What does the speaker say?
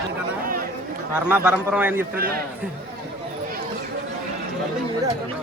వర్మ బరంపురం ఆయన చెప్తున్నాడు కదా.